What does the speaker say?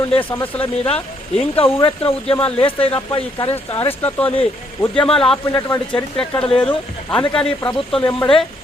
ఉండే సమస్యల మీద ఇంకా ఉవ్వెత్తున ఉద్యమాలు లేస్తాయి తప్ప ఈ అరెస్టులతోని ఉద్యమాలు ఆపినటువంటి చరిత్ర ఎక్కడ లేదు. అందుకని ప్రభుత్వం వెంబడే.